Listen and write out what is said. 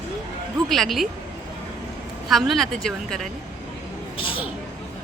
भूक लागली, थांबलो ना आता जेवण करायला.